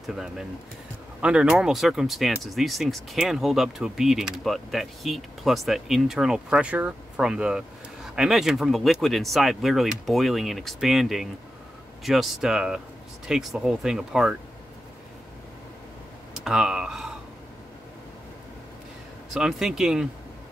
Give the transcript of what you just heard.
To them. And under normal circumstances, these things can hold up to a beating, but that heat plus that internal pressure from the, I imagine from the liquid inside literally boiling and expanding, just takes the whole thing apart. So I'm thinking